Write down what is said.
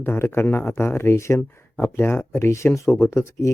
धारकांना आता रेशन आपल्या रेशनसोबतच.